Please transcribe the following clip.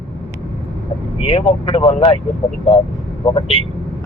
అది ఏ ఒక్కడి వల్ల అయ్యే పని కాదు. ఒకటి.